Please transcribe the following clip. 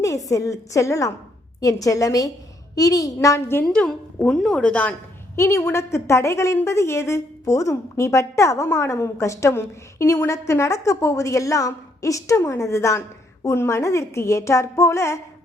செல்லலாம். என் செல்லமே, இனி நான் என்றும் உன்னோடுதான். இனி உனக்கு தடைகள் என்பது ஏது? போதும் நீ பட்ட அவமானமும் கஷ்டமும். இனி உனக்கு நடக்கப் போவது எல்லாம் இஷ்டமானதுதான். உன் மனதிற்கு ஏற்றாற்போல.